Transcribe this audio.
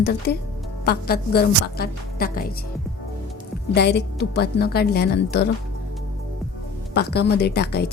नंतर ते पाकात, गरम पाकात टाकायचे. डायरेक्ट तुपात न काढल्यानंतर पाकामध्ये टाकायचे.